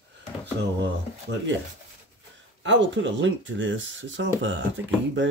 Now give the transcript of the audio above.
So, but yeah, I will put a link to this. It's off, I think eBay.